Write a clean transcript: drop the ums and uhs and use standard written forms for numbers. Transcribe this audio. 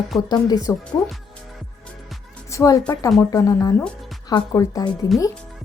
ಕೊತ್ತಂಬರಿ ಸೊಪ್ಪು, ಸ್ವಲ್ಪ ಟೊಮೊಟೊನ ನಾನು ಹಾಕ್ಕೊಳ್ತಾ ಇದ್ದೀನಿ.